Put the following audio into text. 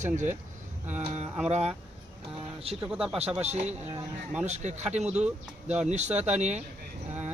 যে আমরা শিক্ষকতার পাশাপাশি মানুষকে খাঁটি মধু দেওয়ার নিশ্চয়তা নিয়ে।